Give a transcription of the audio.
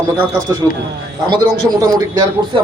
আমরা কাজটা শুরু করব। আমাদের অংশ মোটামুটি ক্লিয়ার করছি।